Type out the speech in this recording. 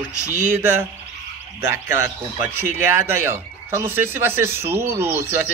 Curtida, dá aquela compartilhada aí, ó. Só não sei se vai ser suro, se vai ser.